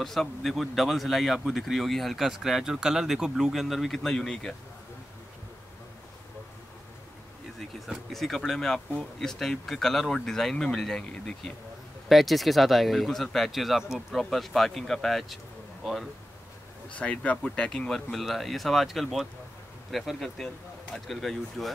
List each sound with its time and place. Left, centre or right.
0.0 s speech: centre
7.8 s speech: centre
12.1 s speech: centre
16.9 s speech: centre